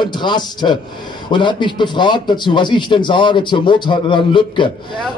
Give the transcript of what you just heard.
Kontraste und hat mich befragt dazu, was ich denn sage zum Mord an Lübcke.